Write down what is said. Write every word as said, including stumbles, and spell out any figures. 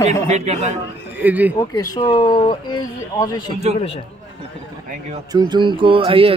भेट गर्दा। Okay, so ए अजय छेत्री पो रहेछ। चुङचुङको आइए।